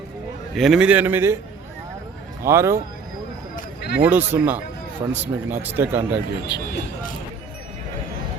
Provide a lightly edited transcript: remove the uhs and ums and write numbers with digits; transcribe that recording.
88630. Friends, మీకు నచ్చితే contact చేయొచ్చు.